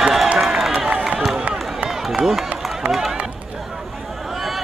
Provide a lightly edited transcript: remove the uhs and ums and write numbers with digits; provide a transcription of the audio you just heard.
Pegou? Foi.